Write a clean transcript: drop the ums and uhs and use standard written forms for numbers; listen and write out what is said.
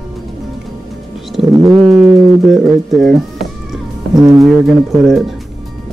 Just a little bit right there. And then we are going to put it